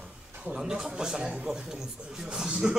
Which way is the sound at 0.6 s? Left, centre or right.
Centre.